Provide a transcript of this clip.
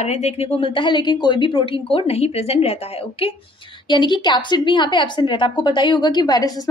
देखने को मिलता है, लेकिन कोई भी प्रोटीन कोट नहीं प्रेजेंट रहता है। ओके, यानी कि कैप्सिड भी यहाँ पे एब्सेंट रहता है। आपको पता ही होगा कि वायरसेस में।